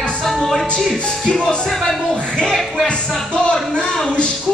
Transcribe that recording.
Essa noite que você vai morrer com essa dor, não, escuta.